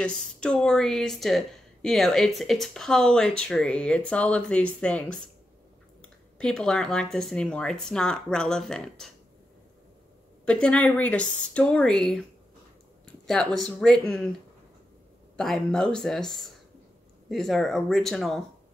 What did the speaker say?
Stories to, you know, it's poetry. It's all of these things. People aren't like this anymore. It's not relevant. But then I read a story that was written by Moses. These are original.